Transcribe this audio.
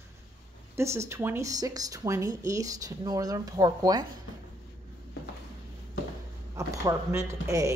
This is 2620 East Northern Parkway, apartment A.